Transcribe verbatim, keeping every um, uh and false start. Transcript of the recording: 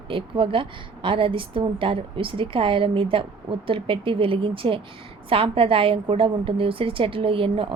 ఎక్కువగా ఆరాధిస్తూ ఉంటారు. ఉసిరికాయల మీద ఒత్తులు పెట్టి వెలిగించే సాంప్రదాయం కూడా ఉంటుంది. ఉసిరి చెట్టులో ఎన్నో.